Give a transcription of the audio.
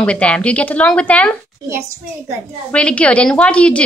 With them? Do you get along with them? Yes, really good. Really good. And what do you do?